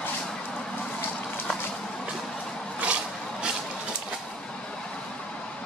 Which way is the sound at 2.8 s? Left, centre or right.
Right.